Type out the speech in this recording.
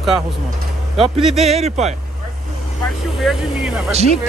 Carros, mano. Eu apelidei ele, pai. Vai chover de mina, vai chover.